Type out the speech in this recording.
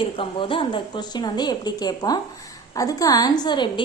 இருக்கும்போது அந்த கொஸ்டின் வந்து எப்படி கேட்போம், அதுக்கு ஆன்சர் எப்படி.